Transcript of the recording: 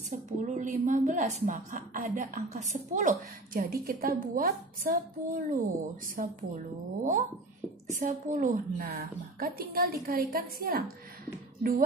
10, 15. Maka ada angka 10. Jadi kita buat 10, 10, 10. Nah, maka tinggal dikalikan silang. 2.